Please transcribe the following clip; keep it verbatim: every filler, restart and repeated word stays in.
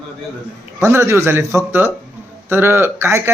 पंधरा दिवस झाले फक्त. तर काय काय?